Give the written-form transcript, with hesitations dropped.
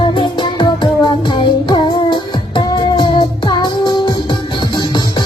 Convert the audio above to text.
เพลงยังรวบรวมให้เธอเปิดฟัง